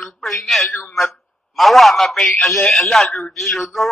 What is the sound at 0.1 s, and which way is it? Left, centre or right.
A man's voice, centre.